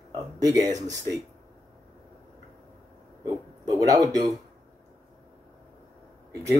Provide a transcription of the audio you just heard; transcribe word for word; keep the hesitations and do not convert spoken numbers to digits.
A big ass mistake. But, but what I would do, if Jalen